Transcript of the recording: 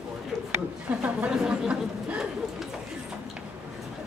For flute.